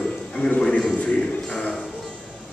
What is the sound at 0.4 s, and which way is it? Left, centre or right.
Speech, left.